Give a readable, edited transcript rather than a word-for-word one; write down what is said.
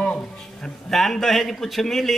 दान दहेज कुछ मिली?